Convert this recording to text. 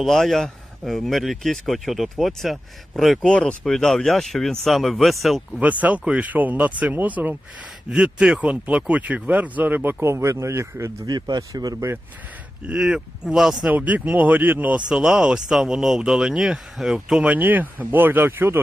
Миколая, Мирлікійського чудотворця, про якого розповідав я, що він саме веселкою йшов над цим озером від тих он плакучих верб за рибаком, видно їх дві перші верби. І, власне, у бік мого рідного села, ось там воно вдалині, в тумані, Бог дав чудо.